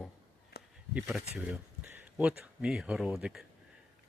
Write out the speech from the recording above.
І працюю. От мій городик.